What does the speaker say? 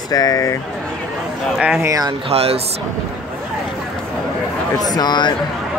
Stay at hand because it's not.